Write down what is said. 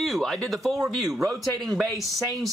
I did the full review. Rotating base, same